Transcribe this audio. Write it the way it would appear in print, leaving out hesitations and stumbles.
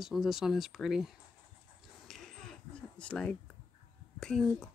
This one is pretty. It's like pink.